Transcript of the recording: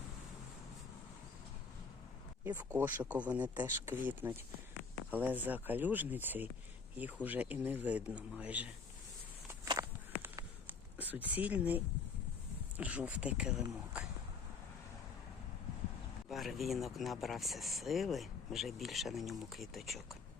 І в кошику вони теж квітнуть, але за калюжницею їх уже і не видно майже. Суцільний жовтий килимок. Барвінок набрався сили, вже більше на ньому квіточок.